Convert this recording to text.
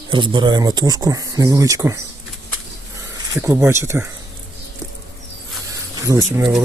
Розбираємо тушку невеличку, як ви бачите. Зовсім невеличку.